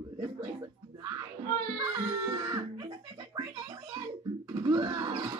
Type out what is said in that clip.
This place looks nice. Ah, it's a midget green alien!